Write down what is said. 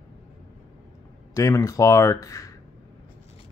Damon Clark.